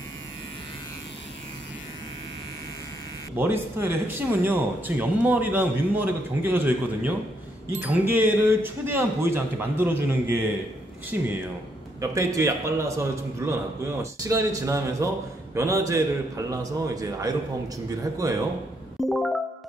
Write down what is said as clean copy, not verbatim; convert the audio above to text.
머리 스타일의 핵심은요, 지금 옆머리랑 윗머리가 경계가 져 있거든요. 이 경계를 최대한 보이지 않게 만들어주는 게 핵심이에요. 옆에 뒤에 약 발라서 좀 눌러놨고요. 시간이 지나면서 연화제를 발라서 이제 아이론펌 준비를 할 거예요.